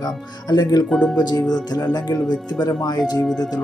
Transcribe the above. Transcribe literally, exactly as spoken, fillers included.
അല്ലെങ്കിൽ കുടുംബജീവിതത്തിൽ, അല്ലെങ്കിൽ വ്യക്തിപരമായ ജീവിതത്തിൽ.